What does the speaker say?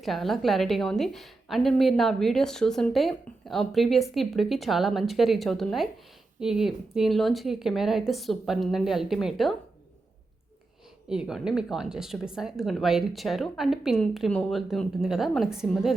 చాలా క్లారిటీగా ఉంది. అండ్ మీరు నా వీడియోస్ చూసుంటే ప్రీవియస్కి ఇప్పటికి చాలా మంచిగా రీచ్ అవుతున్నాయి. ఈ దీనిలోంచి కెమెరా అయితే సూపర్ ఉందండి, అల్టిమేట్. ఇదిగోండి, మీకు ఆన్ చేసి చూపిస్తాను. ఇదిగోండి, వైర్ ఇచ్చారు and pin removal ఉంటుంది కదా మనకి సిమ్ది.